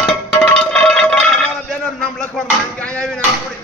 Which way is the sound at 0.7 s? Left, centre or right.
Centre.